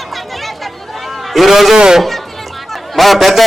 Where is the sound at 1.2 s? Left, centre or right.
Centre.